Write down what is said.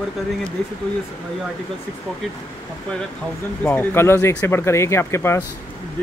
करेंगे, देख सकते हो ये आर्टिकल 6 पॉकेट आपको आएगा 1000। कलर्स एक से बढ़कर एक है आपके पास।